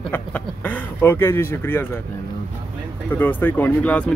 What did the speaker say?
Okay जी, शुक्रिया sir. तो दोस्तों, इकोनॉमी क्लास में।